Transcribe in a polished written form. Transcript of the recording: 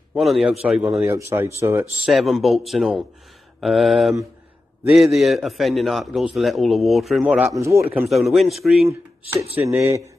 One on the outside, one on the outside. So it's 7 bolts in all. They're the offending articles to let all the water in. What happens? Water comes down the windscreen, sits in there.